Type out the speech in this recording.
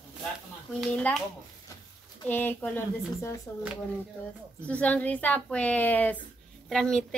Muy linda. El color de sus ojos son muy bonitos. Su sonrisa pues transmite.